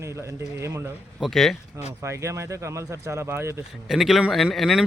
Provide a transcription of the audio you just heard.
ఇలాంటివి ఏముండవు. Okay. 5 game అయితే కమల్ సార్ చాలా బాగా చేపిస్తున్నారు. ఎన్ని నిమిషాలు?